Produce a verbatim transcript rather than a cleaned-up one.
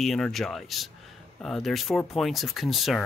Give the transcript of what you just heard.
De-energize. Uh, there's four points of concern.